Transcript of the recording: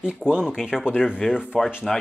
E quando que a gente vai poder ver Fortnite